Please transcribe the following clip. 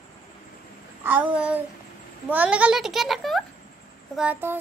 ଆଉ ବନ୍ଦ କଲେ ଟିକେ ତାକୁ।